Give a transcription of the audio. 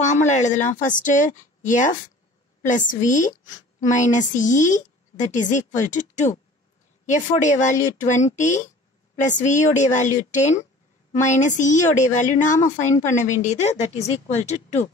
Formula எழுதலாம். First F plus V minus E that is equal to 2. F உடைய value 20 plus V உடைய value 10 minus E உடைய value நாம find பண்ண வேண்டியது, that is equal to 2.